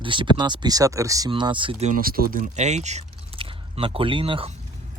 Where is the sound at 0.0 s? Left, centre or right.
Centre.